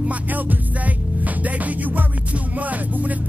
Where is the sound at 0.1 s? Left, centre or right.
Right.